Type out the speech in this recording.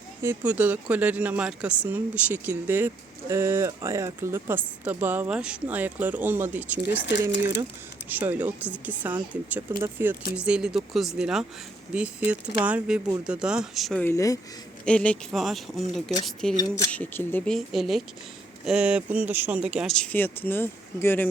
Evet, burada da Colarina markasının bu şekilde ayaklı pasta tabağı var. Şunun ayakları olmadığı için gösteremiyorum. Şöyle 32 santim çapında, fiyatı 159 lira bir fiyatı var ve burada da şöyle elek var. Onu da göstereyim. Bu şekilde bir elek. Bunu da şu anda gerçi fiyatını göremiyorum.